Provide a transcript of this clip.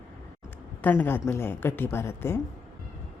ತಣ್ಣಗಾದ್ಮೇಲೆ ಗಟ್ಟಿ ಬರುತ್ತೆ.